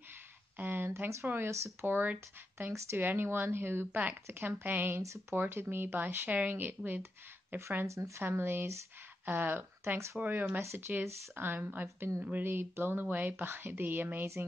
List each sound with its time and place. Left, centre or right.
0.6 s a sound: right
1.2 s speech: right
1.5 s speech: right
1.9 s speech: right
6.0 s speech: right
7.8 s speech: right
8.2 s speech: right
10.2 s speech: centre
10.6 s speech: right
10.9 s speech: right
13.0 s speech: right